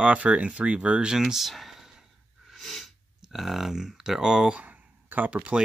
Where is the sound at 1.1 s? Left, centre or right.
Centre.